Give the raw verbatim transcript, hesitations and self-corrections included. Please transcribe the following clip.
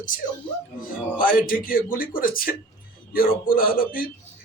আল্লাহ, পায়ে ঠেকিয়ে গুলি করেছে। ইয়া রব্বুল আলামিন।